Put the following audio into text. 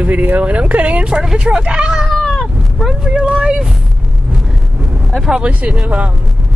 Video and I'm cutting in front of a truck. Ah! Run for your life! I probably shouldn't have.